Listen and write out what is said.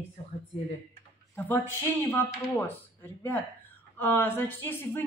Все хотели. Да вообще не вопрос, ребят. Значит, если вы